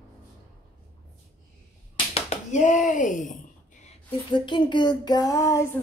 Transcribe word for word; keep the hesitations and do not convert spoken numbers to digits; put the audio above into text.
Yay! It's looking good, guys.